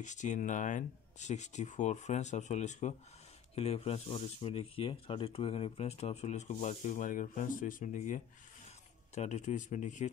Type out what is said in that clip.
69 64 friends, आप चलो इसको खेलिए फ्रेंड्स। और इसमें देखिए 32 है फ्रेंड्स, तो आप चलो इसको बात करिए मारेगा फ्रेंड्स। तो इसमें देखिए 32, इसमें देखिए।